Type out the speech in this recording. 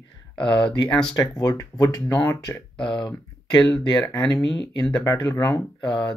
The Aztec would not kill their enemy in the battleground.